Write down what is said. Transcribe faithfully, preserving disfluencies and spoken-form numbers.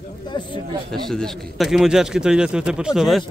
Też trzy dyszki. Też trzy dyszki. Takie młodziaczki to ile są te pocztowe?